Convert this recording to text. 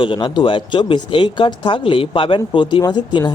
যোজনা 2024। এই কার্ড থাকলেই পাবেন প্রতি মাসে 3।